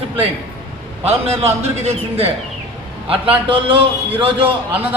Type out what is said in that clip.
Discipline పలమనేరులో అందరికీ తెలిసిందే. అట్లాంటి వాళ్ళు ఈరోజు.